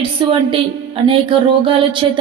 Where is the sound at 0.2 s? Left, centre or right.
Centre.